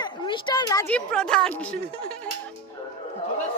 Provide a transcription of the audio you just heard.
Mister Rajib প্রধান।